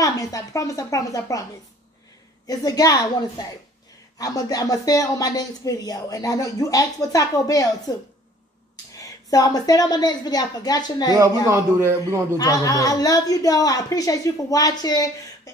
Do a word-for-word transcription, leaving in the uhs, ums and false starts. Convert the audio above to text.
Promise, I promise, I promise, I promise. It's a guy I want to say. I'm gonna I'm gonna say it on my next video. And I know you asked for Taco Bell too. So I'm gonna say it on my next video. I forgot your name. Yeah, we're gonna do that. We're gonna do Taco Bell. I, I, I love you though. I appreciate you for watching.